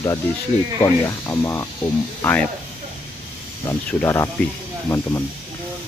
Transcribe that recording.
Udah di silikon ya sama Om Aep dan sudah rapi teman-teman.